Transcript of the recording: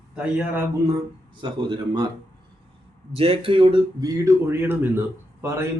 തയ്യാറാകുന്ന സഹോദരന്മാർ ജേക്കയോട് വീട് ഒഴിയണമെന്ന് പറയുന്നു.